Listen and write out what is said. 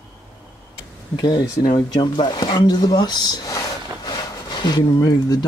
Okay, so now we've jumped back under the bus. We can remove the